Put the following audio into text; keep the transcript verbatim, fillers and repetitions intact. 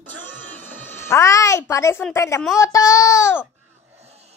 ¡Ay! ¡Parece un terremoto!